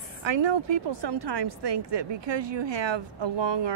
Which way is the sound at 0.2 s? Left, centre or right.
Right.